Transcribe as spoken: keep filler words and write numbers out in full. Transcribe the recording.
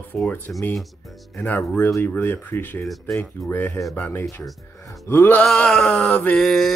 Forward to me, and I really, really appreciate it. Thank you, Redhead by Nature. Love it.